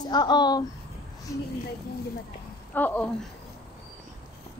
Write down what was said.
Oo. Ini-invite niya, hindi ba tayo? Oo.